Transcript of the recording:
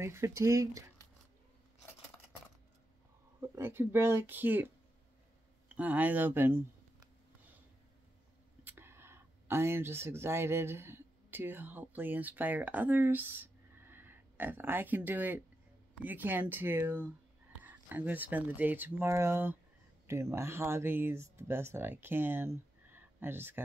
Fatigued. I can barely keep my eyes open. I am just excited to hopefully inspire others. If I can do it, you can too. I'm going to spend the day tomorrow doing my hobbies the best that I can. I just got